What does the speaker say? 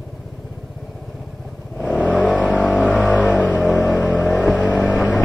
(no speech)